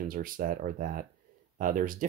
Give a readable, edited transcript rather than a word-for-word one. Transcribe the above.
Are set are that there's